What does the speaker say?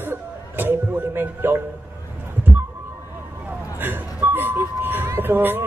ใครพูดให้แม่งจน คล้อย